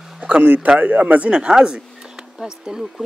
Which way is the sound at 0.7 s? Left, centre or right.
Right.